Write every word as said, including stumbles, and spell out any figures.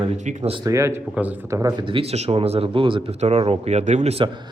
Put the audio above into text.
Навіть вікна стоять, показують фотографії. Дивіться, що вони зробили за півтора року. Я дивлюся.